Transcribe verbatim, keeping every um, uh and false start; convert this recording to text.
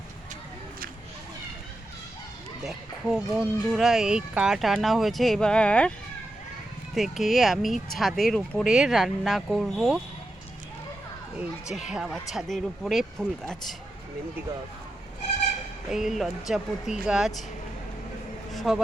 দেখো বন্ধুরা, এই কাঠ আনা হয়েছে। এবার থেকে আমি ছাদের উপরে রান্না করব। এই যে আমার ছাদের উপরে ফুল গাছ, মেহেন্দি গাছ, এই লজ্জাপতি গাছ সব।